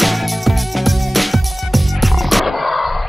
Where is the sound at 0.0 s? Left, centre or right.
Centre.